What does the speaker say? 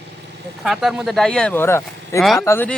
খাতার মধ্যে ডাইয়া ভরা এই খাতা যদি।